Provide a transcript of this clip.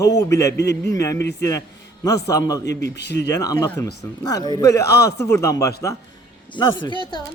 Tavuğu bile bilmeyen birisine nasıl pişirileceğini anlatır mısın? Böyle sıfırdan başla. Nasıl? Köy tavuğunu.